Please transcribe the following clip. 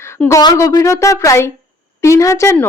গড় গভীরতা প্রায় 3900।